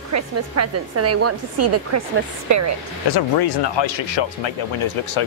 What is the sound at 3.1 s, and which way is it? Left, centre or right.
Speech, left.